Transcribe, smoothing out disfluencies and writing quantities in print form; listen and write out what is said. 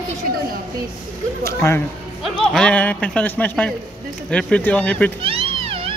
Tissue doon, oh, please. Ay, ay, ay, smile, smile, smile. Very pretty, oh, very pretty.